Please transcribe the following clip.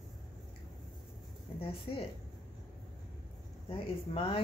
And that's it. That is my